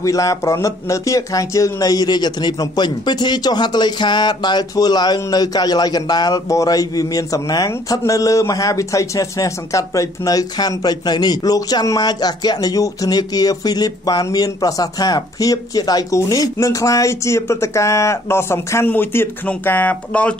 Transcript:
វីឡាប្រណិតនៅភាគខាងជើងនៃរាជធានីភ្នំពេញ។ ពិធីចុះហត្ថលេខាដែលធ្វើឡើងនៅការិយាល័យកណ្ដាលបូរីវិមានសំណាង ស្ថិតនៅលើមហាវិថីឈ្នះឈ្នះ សង្កាត់ព្រែកព្នៅ ខណ្ឌព្រែកព្នៅនេះ លោកច័ន្ទម៉ាច អគ្គនាយកធនាគារហ្វីលីប បានមានប្រសាសន៍ថា ភាពជាដៃគូនេះនឹងក្លាយជាព្រឹត្តិការណ៍ដ៏សំខាន់មួយទៀតក្នុងការផ្ដល់